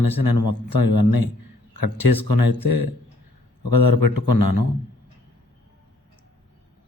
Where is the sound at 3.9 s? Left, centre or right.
Left.